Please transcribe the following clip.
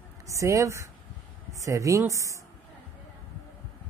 Save, savings.